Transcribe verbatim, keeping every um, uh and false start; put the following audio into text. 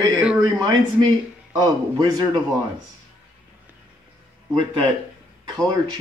It, it reminds me of Wizard of Oz. With that color change.